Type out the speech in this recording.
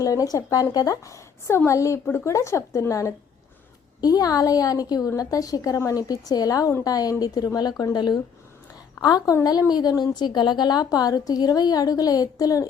లోనే చెప్పాను కదా, సో మళ్ళీ ఇప్పుడు కూడా చెప్తున్నాను. ఈ ఆలయానికి ఉన్నత శిఖరం అనిపించేలా ఉంటాయండి తిరుమల కొండలు. ఆ కొండల మీద నుంచి గలగలా పారుతూ 20 అడుగుల ఎత్తులో.